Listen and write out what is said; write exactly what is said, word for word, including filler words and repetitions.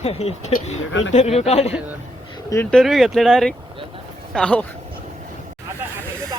Interview काढ, interview घेतले direct. आहो.